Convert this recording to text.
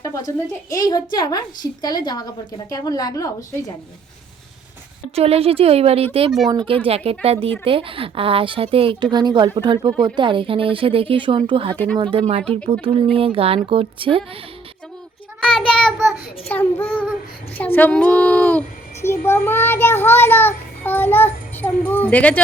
পছন্দ হয়েছে। এই হচ্ছে আমার শীতকালে জামা কাপড় কেনা, কেমন লাগলো অবশ্যই জানিও। চলে এসেছি ওই বাড়িতে বোনকে জ্যাকেটটা দিতে আর সাথে একটুখানি গল্প টল্প করতে। আর এখানে এসে দেখি সন্টু হাতের মধ্যে মাটির পুতুল নিয়ে গান করছে। শম্ভু শম্ভু শিব মহাদেব হলো হলো শম্ভু। দেখেছো?